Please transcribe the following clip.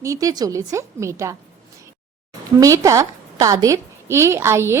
নিতে চলেছে মেটা। মেটা তাদের এআই।